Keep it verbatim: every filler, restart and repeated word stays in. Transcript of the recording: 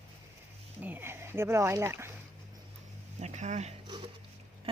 เนี่ยเรียบร้อยแล้ว นะคะ